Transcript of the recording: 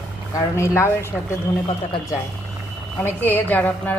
কারণ এই লাউয়ের সাথে ধনে পাতাটা যায়। অনেকে যারা আপনারা